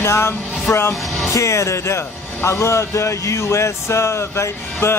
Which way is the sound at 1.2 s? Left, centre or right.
Left.